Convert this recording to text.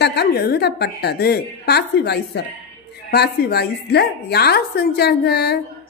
புத்தகம் எழுதப்பட்டது. பாசிவ் வாய்ஸில் யார் செஞ்சாங்க?